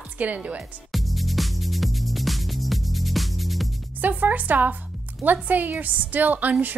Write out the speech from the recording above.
Let's get into it. So first off, let's say you're still unsure